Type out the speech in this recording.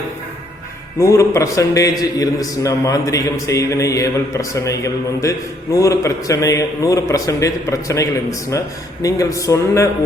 100% இருந்துச்சுன்னா, மாந்திரிகம் செய்வினை ஏவல் பிரச்சனைகள் வந்து 100% பிரச்சனைகள் இருந்துச்சுன்னா, நீங்கள் சொன்ன